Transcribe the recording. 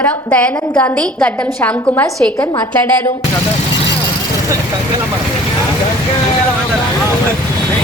దయానంద్ గాంధీ, గడ్డం శ్యామ్ కుమార్, శేఖర్ మాట్లాడారు.